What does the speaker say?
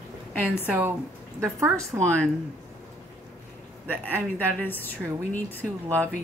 And so the first one, I mean, that is true. We need to love